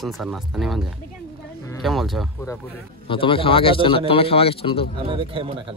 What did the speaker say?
Sir, ନାସ୍ତା ନି ମଞ୍ଜା। କେନ୍ ବୋଲଛ? ପୁରା ପୁରି। ହଁ, ତମେ ଖାବାକେ ଆସିଛ ନା? ତମେ ଖାବାକେ ଆସିଛ ନା ତ? ଆମେ ଏବେ ଖାଇମୁ ନା ଖାଲି।